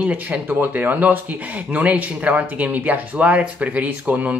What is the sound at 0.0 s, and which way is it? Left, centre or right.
Speech, right.